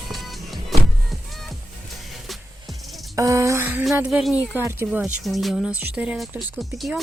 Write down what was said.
На дверній карті бачимо, є у нас 4 електросклопідйомники.